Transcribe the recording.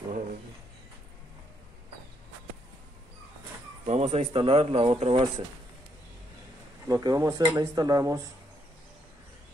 Vamos a instalar la otra base. Lo que vamos a hacer, la instalamos.